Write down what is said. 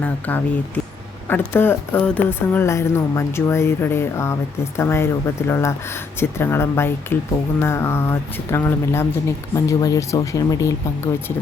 കാവ്യ എത്തി. അടുത്ത ദിവസങ്ങളിലായിരുന്നു മഞ്ജു വാര്യരുടെ വ്യത്യസ്തമായ രൂപത്തിലുള്ള ചിത്രങ്ങളും ബൈക്കിൽ പോകുന്ന ചിത്രങ്ങളുമെല്ലാം തന്നെ മഞ്ജു വാര്യർ സോഷ്യൽ മീഡിയയിൽ പങ്കുവച്ചിരുന്നു.